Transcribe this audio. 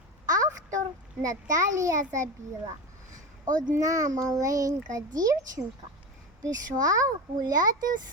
Автор Наталія Забіла. Одна маленька дівчинка пішла гуляти в